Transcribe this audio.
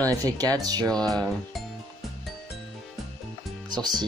J'en ai fait 4 sur 6.